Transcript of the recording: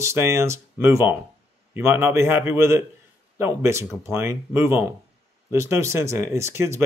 Stands, move on. You might not be happy with it. Don't bitch and complain. Move on. There's no sense in it. It's kids'